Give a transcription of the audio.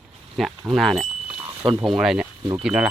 เนี่ยข้างหน้าเนี่ย ต้นพงอะไรเนี่ยหนูกินแล้วล่ะ